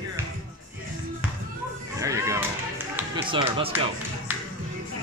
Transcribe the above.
There you go. Good serve. Let's go.